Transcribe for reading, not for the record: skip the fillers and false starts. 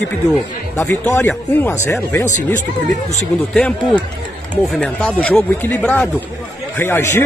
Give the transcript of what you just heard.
Equipe da Vitória, 1-0, vence início do segundo tempo. Movimentado, jogo equilibrado. Reagiu.